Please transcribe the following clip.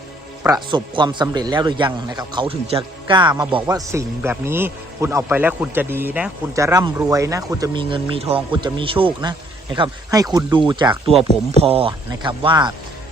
ประสบความสำเร็จแล้วหรือยังนะครับ เขาถึงจะกล้ามาบอกว่าสิ่งแบบนี้ คุณเอาไปแล้วคุณจะดีนะ คุณจะร่ำรวยนะ คุณจะมีเงินมีทอง คุณจะมีโชคนะครับ ให้คุณดูจากตัวผมพอนะครับว่า